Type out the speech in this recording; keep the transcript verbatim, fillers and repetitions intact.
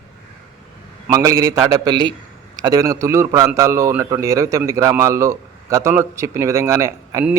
మంగళగిరి, తాడేపల్లి, అదేవిధంగా తుళ్ళూరు ప్రాంతాల్లో ఉన్నటువంటి ఇరవై తొమ్మిది గ్రామాల్లో గతంలో చెప్పిన విధంగానే అన్ని.